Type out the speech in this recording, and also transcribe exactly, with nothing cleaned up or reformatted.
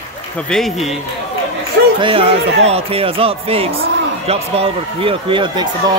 Kawehi. Taya has the ball. Taya's up, fakes, drops the ball over to Kuio. Kuio takes the ball.